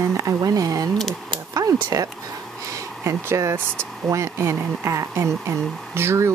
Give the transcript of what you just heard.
And I went in with the fine tip and just went in and drew.